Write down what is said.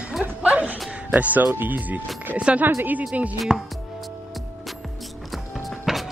What's funny? That's so easy. Sometimes the easy things you.